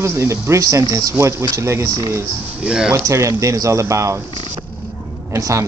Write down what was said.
Us in a brief sentence what your legacy is, what Terry Mdeen is all about, and family.